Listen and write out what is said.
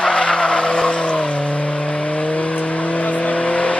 (no speech)